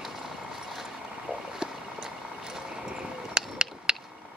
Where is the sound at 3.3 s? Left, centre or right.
Right.